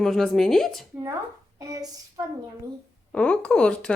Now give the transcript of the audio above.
Można zmienić? No, z spodniami. O kurczę.